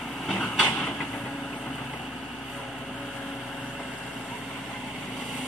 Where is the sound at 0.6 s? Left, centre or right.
Left.